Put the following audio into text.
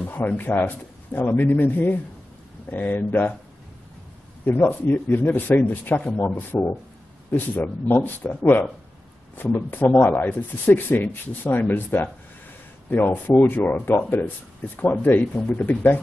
Homecast aluminium in here, and you've never seen this chuck of mine before. This is a monster. Well, for my lathe, it's a 6-inch, the same as the old 4-jaw I've got, but it's quite deep, and with the big back.